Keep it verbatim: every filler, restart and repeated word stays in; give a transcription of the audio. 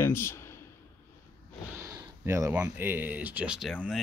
The other one is just down there.